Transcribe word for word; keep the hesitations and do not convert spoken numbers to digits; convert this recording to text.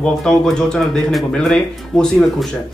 उपभोक्ताओं को जो चैनल देखने को मिल रहे हैं वो उसी में खुश है।